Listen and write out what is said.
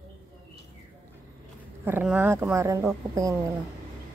Karena kemarin tuh aku pengen ngilang.